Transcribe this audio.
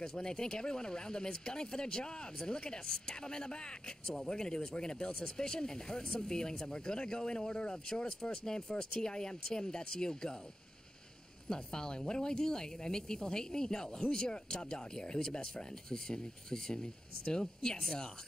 When they think everyone around them is gunning for their jobs and looking to stab them in the back. So what we're gonna do is we're gonna build suspicion and hurt some feelings, and we're gonna go in order of shortest first name first, T-I-M, Tim, that's you, go. I'm not following. What do I do? I make people hate me? No, who's your top dog here? Who's your best friend? Please hit me, please hit me. Stu? Yes. Ugh.